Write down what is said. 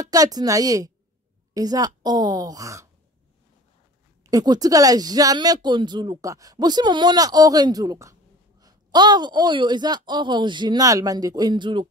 Kati na ye eza or, ekotikala jamais konzuluka. Bosi momona or enzuluka? Or oyo eza or original, bandeko, enzuluka.